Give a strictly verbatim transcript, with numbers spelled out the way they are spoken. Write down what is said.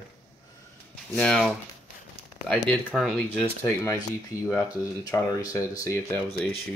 Now, I did currently just take my G P U out to and try to reset to see if that was an issue.